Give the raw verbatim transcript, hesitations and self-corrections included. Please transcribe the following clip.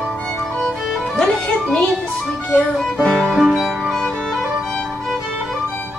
Then it hit me this weekend.